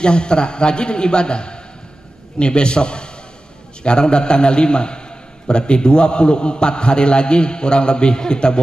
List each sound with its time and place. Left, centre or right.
0.0 s a man's voice: left